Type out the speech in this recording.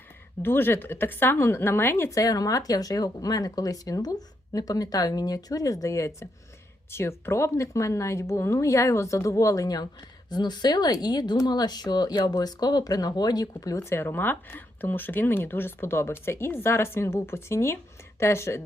Дуже так само на мені цей аромат, я вже його, у мене колись він був, не пам'ятаю, в мініатюрі, здається, чи в пробник в мене навіть був. Ну, я його з задоволенням зносила і думала, що я обов'язково при нагоді куплю цей аромат, тому що він мені дуже сподобався. І зараз він був по ціні, теж.